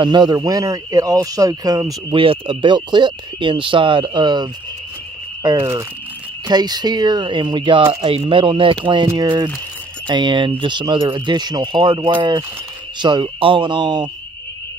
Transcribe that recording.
Another winner. It also comes with a belt clip inside of our case here, and we got a metal neck lanyard and just some other additional hardware. So all in all,